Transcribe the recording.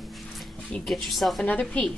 You get yourself another piece.